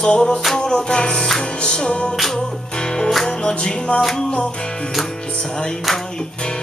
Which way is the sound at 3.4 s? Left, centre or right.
Left.